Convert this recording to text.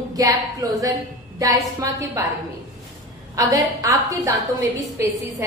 Gap closure diastema के बारे में। अगर आपके दांतों में भी स्पेसेस है।